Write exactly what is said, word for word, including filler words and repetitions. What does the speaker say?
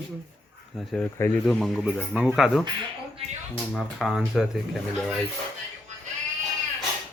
હવે ખાઈ લીધું મંગુ બધા. મંગુ ખાધું? મારે ખાવાનું છે તે ખેમી લેવા આવી.